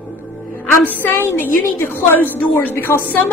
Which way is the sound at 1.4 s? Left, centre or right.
Left.